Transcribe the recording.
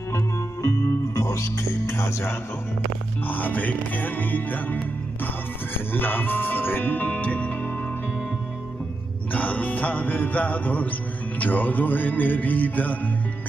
Bosque callado, ave que anida, paz en la frente. Danza de dados, yodo en herida.